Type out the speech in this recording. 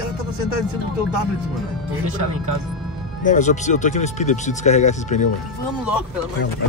Ela tava sentada em cima do teu tablet, mano. Vou deixar ela em casa. Não, mas eu tô aqui no Speed, eu preciso descarregar esses pneus, mano. Vamos logo, pelo amor de Deus.